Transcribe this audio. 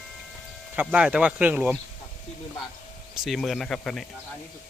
ขับได้แต่ว่าเครื่องรวม ครับ40,000 บาท 40,000นะครับคันนี้ ราคานี้สุด